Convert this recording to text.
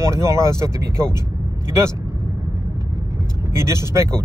He don't allow himself to be coached. He doesn't. He disrespect coaches.